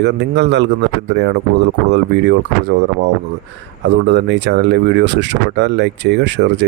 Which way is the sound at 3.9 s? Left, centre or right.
Right.